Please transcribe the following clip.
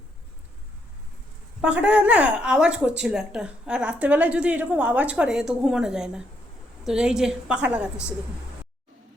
পাখাটা না আওয়াজ করছিল একটা, আর রাত্রেবেলায় যদি এরকম আওয়াজ করে তো ঘুমানো যায় না। তো এই যে পাখা লাগাতে এসছে দেখুন।